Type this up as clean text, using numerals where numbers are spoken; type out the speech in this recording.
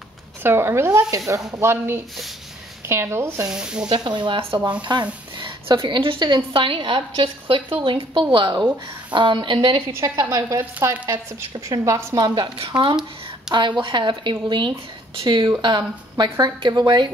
So I really like it. There are a lot of neat candles and will definitely last a long time. So if you're interested in signing up, just click the link below. And then if you check out my website at subscriptionboxmom.com, I will have a link to my current giveaway,